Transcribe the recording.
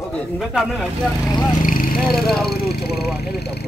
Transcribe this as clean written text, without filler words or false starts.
N bɛ taa, n bɛ na. Ne yɛrɛ bɛ wele o cɛkɔrɔba, ne bɛ taa.